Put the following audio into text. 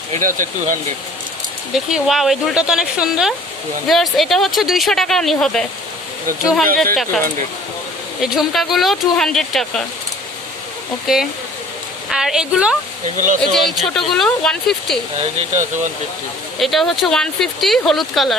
এটা আছে 200। দেখি, ওয়াও, এই দুলটা তো অনেক সুন্দর। ভিউয়ার্স, এটা হচ্ছে 200 টাকা নি হবে। 200 টাকা। এই ঝুমকাগুলো 200 টাকা। ওকে, আর এগুলো? এগুলো এই যে এই ছোটগুলো 150। হ্যাঁ, এটা আছে 150। এটা হচ্ছে 150, হলুদ কালার।